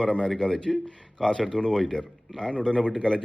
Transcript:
மாதிரி கதைச்சு காசு எடுத்துக்கொண்டு போயிட்டார். நான் உடனே விட்டு கலைச்சி.